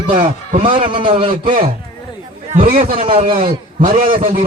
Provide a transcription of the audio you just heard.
குமார் அண்ணன் அவர்களுக்கு முருகேசன் அவர்கள் மரியாதை செலுத்துகிறார்.